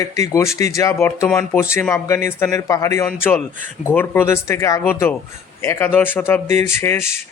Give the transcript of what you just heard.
একটি গোষ্ঠী যা বর্তমান পশ্চিম আফগানিস্তানের পাহাড়ি অঞ্চল ঘোর প্রদেশ থেকে আগত। একাদশ শতাব্দীর শেষ।